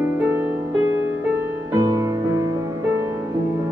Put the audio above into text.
(no speech)